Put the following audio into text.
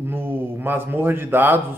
No Masmorra de Dados.